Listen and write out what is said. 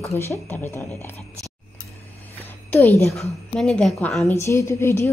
ঘষে তারপরে তোমাদের দেখাচ্ছি। তো এই দেখো, মানে দেখো আমি যেহেতু ভিডিও